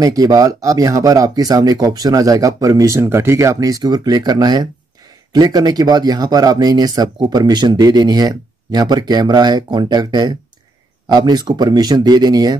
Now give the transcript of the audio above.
के बाद अब यहाँ पर आपके सामने एक ऑप्शन आ जाएगा परमिशन का, ठीक है। आपने इसके ऊपर क्लिक करना है। क्लिक करने के बाद यहाँ पर आपने इन्हें सबको परमिशन दे देनी है। यहाँ पर कैमरा है, कॉन्टैक्ट है, आपने इसको परमिशन दे देनी है।